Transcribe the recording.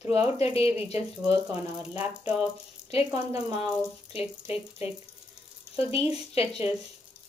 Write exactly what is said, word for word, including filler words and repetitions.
Throughout the day, we just work on our laptops, click on the mouse, click, click, click. So these stretches.